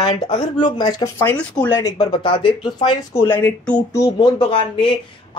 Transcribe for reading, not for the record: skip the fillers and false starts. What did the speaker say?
And अगर हम लोग मैच का final score line एक बार बता दें तो final score line है 2-2। मोहन बगान ने